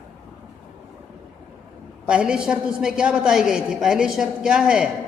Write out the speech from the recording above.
पहली शर्त उसमें क्या बताई गई थी? पहली शर्त क्या है?